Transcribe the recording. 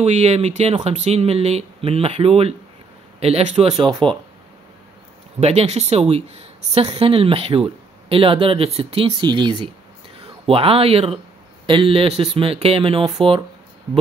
ويا 250 ملي من محلول ال H2SO4. وبعدين شو تسوي؟ سخن المحلول إلى درجة 60 سيليزي وعاير شو اسمه KMnO4.